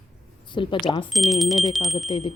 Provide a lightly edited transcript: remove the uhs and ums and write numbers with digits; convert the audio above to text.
ಸ್ವಲ್ಪ ಜಾಸ್ತಿನೇ ಎಣ್ಣೆ ಬೇಕಾಗುತ್ತೆ ಇದಕ್ಕೆ.